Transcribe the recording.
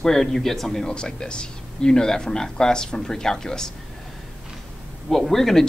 Squared, you get something that looks like this. You know that from math class, from precalculus. What we're going to